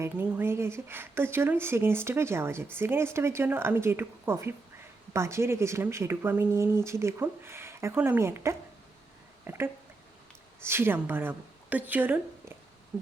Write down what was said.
Whitening হয়ে গেছে। তো চলুন সেকেন্ড স্টেপে যাওয়া যাক। সেকেন্ড স্টেপের জন্য আমি যেটুকু কফি বাঁচিয়ে রেখেছিলাম সেটুকু আমি নিয়ে নিয়েছি। দেখুন, এখন আমি একটা একটা সিরাম বানাবো। তো চলুন।